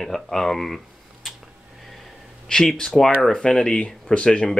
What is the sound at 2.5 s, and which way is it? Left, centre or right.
Speech, centre.